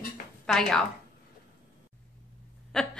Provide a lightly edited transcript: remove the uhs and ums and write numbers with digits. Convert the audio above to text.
Bye, y'all.